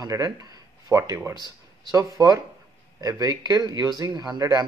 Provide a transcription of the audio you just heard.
140 watts. So for a vehicle using 100